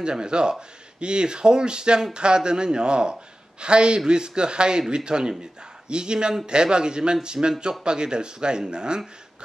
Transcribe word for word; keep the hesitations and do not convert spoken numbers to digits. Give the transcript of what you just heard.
점에서 이 서울시장 카드는요, high risk high return입니다. 이기면 대박이지만 지면 쪽박이 될 수가 있는.